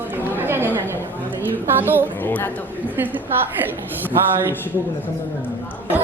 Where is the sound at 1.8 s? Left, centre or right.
Right.